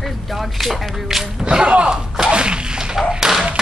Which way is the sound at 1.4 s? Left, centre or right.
Right.